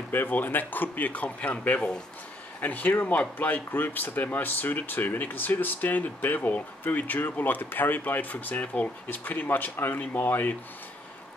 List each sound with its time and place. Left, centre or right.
0.1 s speech: left